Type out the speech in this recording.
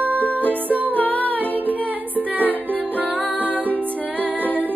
So I can stand the mountain.